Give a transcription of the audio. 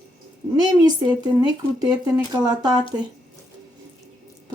Не місити, не крутити, не калатати.